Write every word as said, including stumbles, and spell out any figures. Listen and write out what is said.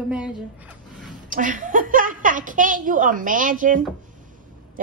Imagine? Can't you imagine?